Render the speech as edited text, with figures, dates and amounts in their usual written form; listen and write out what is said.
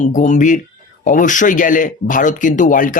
গম্ভীর অবশ্যই গেলে ভারত কিন্তু ওয়ার্ল্ড কাপ।